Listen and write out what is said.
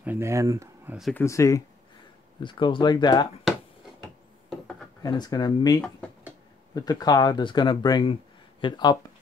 And then, as you can see, this goes like that. And it's going to meet with the cog that's going to bring it up.